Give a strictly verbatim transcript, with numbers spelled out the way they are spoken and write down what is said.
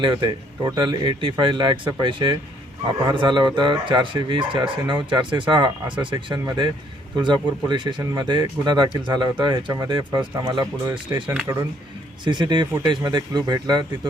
होते. Total eighty five lakhs पैसे अपहार झाला होता. चारशे वीस, चारशे नऊ, चारशे सहा असं सेक्शनमध्ये तुळजापूर पोलीस स्टेशनमध्ये गुन्हा दाखल झाला होता. ह्याच्यामध्ये फर्स्ट आम्हाला police स्टेशनकडून C C T V फुटेजमध्ये clue भेटला. तिथून.